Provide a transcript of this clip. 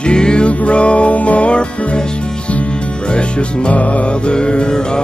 You grow more precious, precious mother.